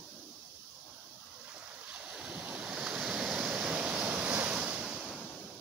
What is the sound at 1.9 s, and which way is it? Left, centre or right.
Waves, centre.